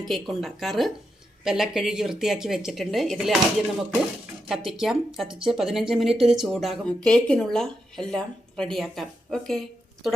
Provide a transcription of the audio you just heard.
Cake ഉണ്ടാക്കാറ്. എല്ലാം കഴുകി വൃത്തിയാക്കി വെച്ചിട്ടുണ്ട്. ഇതിൽ ആദ്യം നമുക്ക് കത്തിക്കാം. കത്തിച്ച് 15 മിനിറ്റ് ഇത് ചൂടാകും. കേക്കിനുള്ള എല്ലാം റെഡിയാക്കാം. ഓക്കെ.